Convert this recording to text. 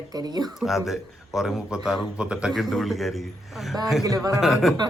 അതെ, കുറെ 36 38 ഉണ്ട് പുള്ളിക്കാരിക്ക്. ബാങ്കില്.